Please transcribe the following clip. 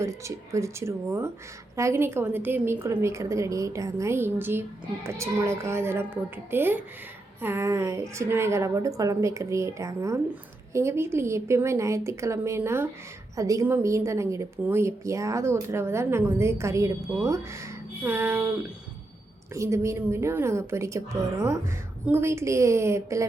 பொரிச்சிருவோம். ராகினிக்கா வந்துட்டு மீன் குழம்பு வைக்கிறதுக்கு ரெடி ஆகிட்டாங்க. இஞ்சி, பச்சை மிளகா இதெல்லாம் போட்டுட்டு சின்ன வெங்காயம் போட்டு குழம்பு வைக்க ரெடி ஆகிட்டாங்க. எங்கள் வீட்டில் எப்பயுமே ஞாயிற்றுக்கிழமைனா அதிகமாக மீன் தான் நாங்கள் எடுப்போம். எப்பயாவது ஒரு தடவை தான் நாங்கள் வந்து கறி எடுப்போம். இந்த மீன் மீண்டும் நாங்கள் பொரிக்க போகிறோம். உங்கள் வீட்லேயே எப்போல்லாம்?